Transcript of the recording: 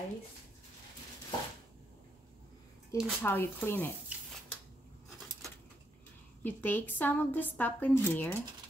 This is how you clean it. You take some of the stuff in here.